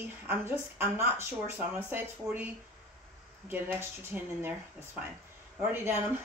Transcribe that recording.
I'm not sure, so I'm going to say it's 40. Get an extra 10 in there. That's fine. I've already done them.